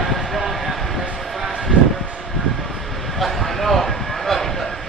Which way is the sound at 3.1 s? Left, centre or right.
Centre.